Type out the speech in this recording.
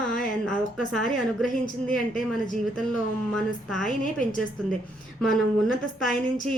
ఒక్కసారి అనుగ్రహించింది అంటే మన జీవితంలో మన స్థాయినే పెంచేస్తుంది. మనం ఉన్నత స్థాయి నుంచి.